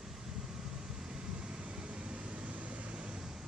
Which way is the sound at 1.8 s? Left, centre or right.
Right.